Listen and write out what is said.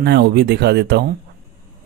है वो भी दिखा देता हूँ।